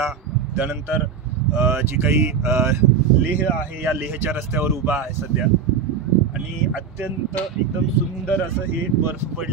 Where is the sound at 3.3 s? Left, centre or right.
Right.